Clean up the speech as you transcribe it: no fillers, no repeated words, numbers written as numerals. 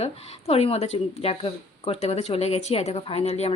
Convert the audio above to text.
তো ওরই মধ্যে করতে করতে চলে গেছি। আর দেখো ফাইনালি আমরা।